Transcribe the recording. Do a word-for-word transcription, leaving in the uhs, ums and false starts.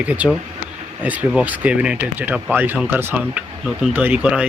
দেখেছো SP box ক্যাবিনেটের যেটা পাল ঝঙ্কার সাউন্ড নতুন তৈরি করা।